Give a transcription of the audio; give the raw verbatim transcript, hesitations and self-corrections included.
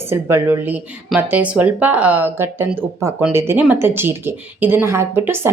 ಬೆಳ್ಳುಳ್ಳಿ ಮತ್ತು ಸ್ವಲ್ಪ ಗಟ್ಟಂದು ಉಪ್ಪು ಹಾಕ್ಕೊಂಡಿದ್ದೀನಿ ಮತ್ತು ಜೀರಿಗೆ ಇದನ್ನು ಹಾಕಿಬಿಟ್ಟು ಸಣ್ಣ.